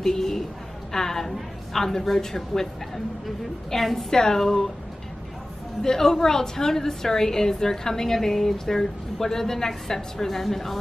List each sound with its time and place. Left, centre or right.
0.0 s a sound: centre
0.9 s a woman's voice: centre
5.8 s a woman's voice: centre